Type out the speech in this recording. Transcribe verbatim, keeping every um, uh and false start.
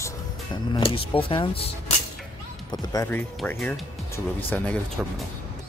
I'm gonna use both hands. Put the battery right here to release that negative terminal.